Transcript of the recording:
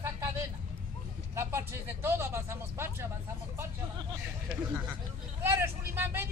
Esa cadena. La patria es de todo, avanzamos patria, avanzamos patria, avanzamos patria. Claro, es un imán.